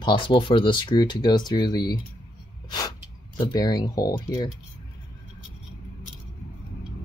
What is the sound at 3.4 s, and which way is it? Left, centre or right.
Speech, centre.